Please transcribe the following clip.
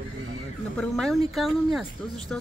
Но Първомай е уникално място, защото